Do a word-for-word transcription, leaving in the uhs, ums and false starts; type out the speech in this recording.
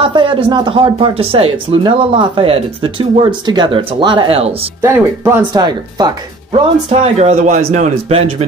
Lafayette is not the hard part to say. It's Lunella Lafayette. It's the two words together. It's a lot of L's. Anyway, Bronze Tiger. Fuck. Bronze Tiger, otherwise known as Benjamin.